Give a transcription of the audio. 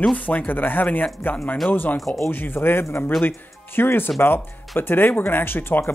New flanker that I haven't yet gotten my nose on called Eau Givree that I'm really curious about. But today we're going to actually talk